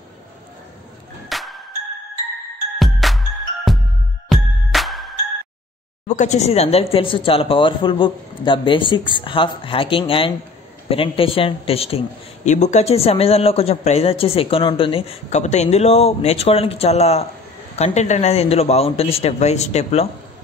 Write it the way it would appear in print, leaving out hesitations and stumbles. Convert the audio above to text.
Book వచ్చేసి ఇది అందరికీ తెలుసు, చాలా powerful book, the basics of hacking and penetration testing. ఈ బుక్ వచ్చేసి అమెజాన్లో కొంచెం ప్రైస్ వచ్చేసి ఎక్కువనే ఉంటుంది. కాకపోతే ఇందులో నేర్చుకోవడానికి చాలా కంటెంట్ అనేది ఇందులో బాగుంటుంది స్టెప్ బై స్టెప్లో.